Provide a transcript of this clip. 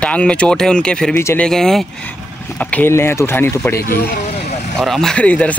टांग में चोट है उनके, फिर भी चले गए हैं। अब खेल रहे हैं तो उठानी तो पड़ेगी। और अमर इधर।